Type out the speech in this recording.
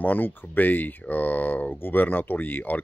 Մանուկ բեյ գուբերնատորի։